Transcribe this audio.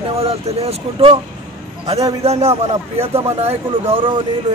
ధన్యవాదాలు తెలియజేసుకుంటూ, అదేవిధంగా మన ప్రియతమ నాయకులు గౌరవనీయులు.